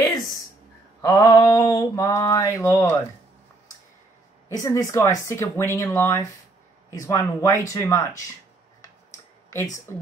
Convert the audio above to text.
Is. Oh my lord. Isn't this guy sick of winning in life? He's won way too much. It's